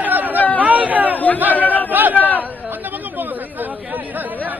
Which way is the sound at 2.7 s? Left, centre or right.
Right.